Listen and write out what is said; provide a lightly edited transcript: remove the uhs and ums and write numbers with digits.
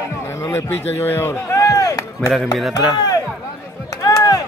No le picha yo ahora. Mira que viene atrás.